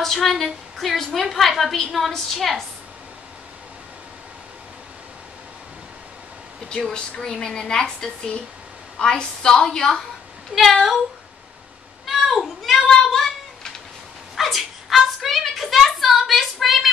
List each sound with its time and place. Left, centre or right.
0.0 s a woman's voice: centre
6.7 s a woman's voice: centre
12.1 s a sound: centre
14.3 s a woman's voice: centre